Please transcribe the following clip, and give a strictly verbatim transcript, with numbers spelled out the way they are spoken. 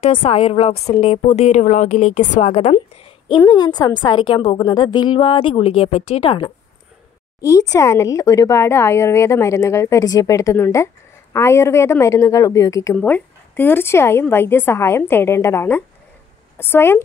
സായുർ വ്ളോഗ്സിൻ്റെ പുതിയൊരു വ്ളോഗിലേക്ക് സ്വാഗതം. ഇന്ന് ഞാൻ സംസാരിക്കാൻ പോകുന്നത് വില്വാദി ഗുളികയെ പറ്റിയിട്ടാണ്. ഈ ചാനലിൽ ഒരുപാട് ആയുർവേദ മരുന്നുകൾ പരിചയപ്പെടുത്തുന്നുണ്ട്. ആയുർവേദ മരുന്നുകൾ ഉപയോഗിക്കുമ്പോൾ തീർച്ചയായും വൈദ്യസഹായം തേടേണ്ടതാണ്. സ്വയം